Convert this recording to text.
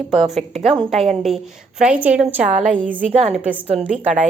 పర్ఫెక్ట్గా ఉంటాయండి. ఫ్రై చేయడం చాలా ఈజీగా అనిపిస్తుంది. కడాయి.